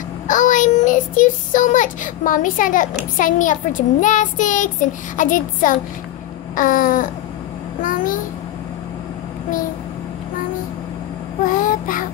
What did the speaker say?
Oh, I missed you so much. Mommy signed me up for gymnastics, and I did some, Mommy, what about